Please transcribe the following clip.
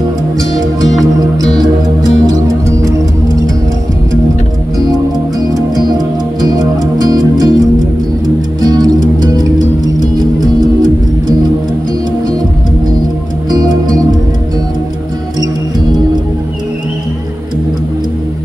(no speech)